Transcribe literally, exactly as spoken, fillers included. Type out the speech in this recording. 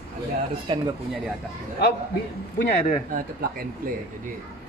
Ada roof tent gue punya di atas. Oh, punya itu ya? Nah, itu plug and play. Jadi.